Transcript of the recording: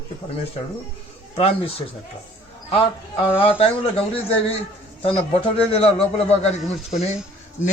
పరమేశ్వరుడు ప్రామిస్ చేసినట్లు. ఆ టైంలో గౌరీదేవి తన బొటవేలు ఇలా లోపల భాగానికి ముడుచుకొని.